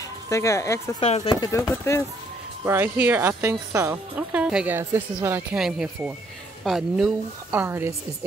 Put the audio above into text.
They got exercise they could do with this right here. I think so. Okay. Okay, guys, this is what I came here for. A new artist is